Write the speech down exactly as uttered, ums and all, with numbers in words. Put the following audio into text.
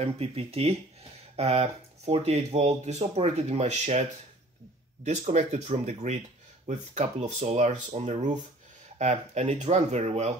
M P P T, uh, forty-eight volt. This operated in my shed, disconnected from the grid with a couple of solars on the roof, uh, and it ran very well.